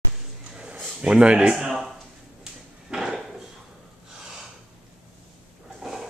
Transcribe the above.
190. Now.